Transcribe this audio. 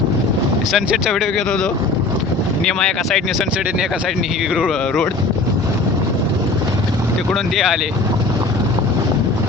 सनसेटचा video घेत होतो. नेमा एका साईडने सनसेट आणि एका साईडने ही रोड. तिकडून ते आले.